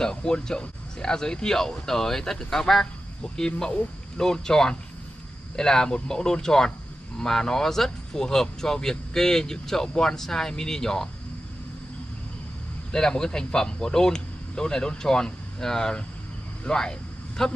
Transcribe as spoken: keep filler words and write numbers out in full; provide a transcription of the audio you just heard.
Sở khuôn chậu sẽ giới thiệu tới tất cả các bác một cái mẫu đôn tròn. Đây là một mẫu đôn tròn mà nó rất phù hợp cho việc kê những chậu bonsai mini nhỏ. Đây là một cái thành phẩm của đôn. Đôn này đôn tròn à, loại thấp.